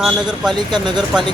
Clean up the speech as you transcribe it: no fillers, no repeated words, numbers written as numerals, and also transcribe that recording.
महानगरपालिका, नगरपालिका.